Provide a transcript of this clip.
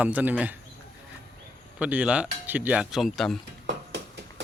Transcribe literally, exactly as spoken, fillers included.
ำตัวนี้ไหม พอดีละคิดอยากส้มตำ